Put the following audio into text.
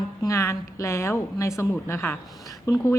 งานแล้วในสมุดนะคะ คุณครู